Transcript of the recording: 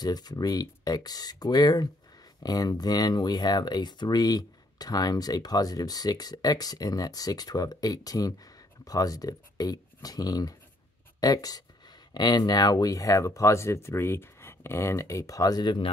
3x squared. And then we have a 3 times a positive 6x, and that's 6, 12, 18, positive 18x. And now we have a positive 3 and a positive 9.